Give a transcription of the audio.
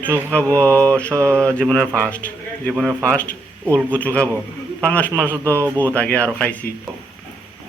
কচু খাবো জীবনের ফার্স্ট ওল কচু খাবো। পাঙাশ মাছ তো বহুত আগে আরো খাইছি।